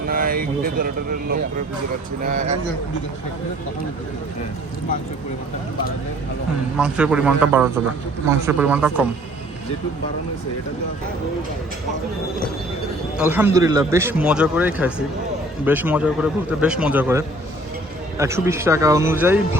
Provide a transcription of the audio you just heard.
না, এই ডেকোরেটরের লোক করে খুঁজে পাচ্ছি না। মাংসের পরিমাণটা বাড়াতে হবে, মাংসের পরিমাণটা কম। যেটুক বাড়ানো হয়েছে এটা তো। আলহামদুলিল্লাহ, বেশ মজা করেই খাইছি। বেশ মজা করে বলতে বেশ মজা করে। 120 টাকা অনুযায়ী।